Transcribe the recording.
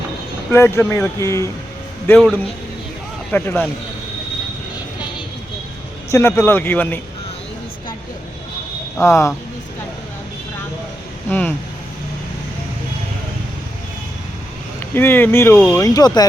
ప్లేట్ల మీదకి దేవుడు పెట్టడానికి, చిన్నపిల్లలకి ఇవన్నీ. ఇది స్కర్ట్. ఇది స్కర్ట్, అది ఫ్రాక్. ఇది మీరు ఇంట్లో తయారు.